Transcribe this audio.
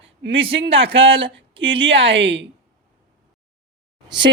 Missing दाखल केली आहे.